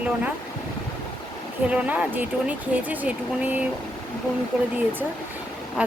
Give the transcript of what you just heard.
খেলো না, যেটুকুনি খেয়েছে সেটুকুনি বমি করে দিয়েছে। আর।